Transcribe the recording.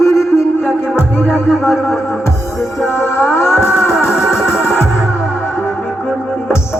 দিনটাকে মনে রাখবার মতো তুমি করতে।